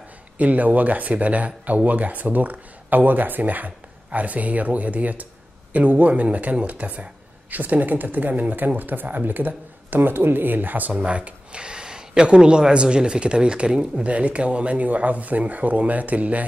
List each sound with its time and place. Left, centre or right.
0.4 s speech: right
11.1 s speech: right